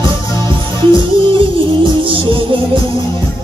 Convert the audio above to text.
你的一切。